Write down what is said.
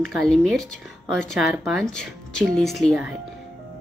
काली मिर्च और 4-5 चिल्लीज लिया है।